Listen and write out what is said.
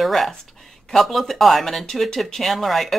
The rest. Couple of I'm an intuitive channeler. I